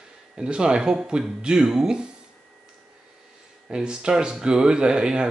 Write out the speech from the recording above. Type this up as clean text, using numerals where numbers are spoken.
And this one I hope would do. And it starts good. I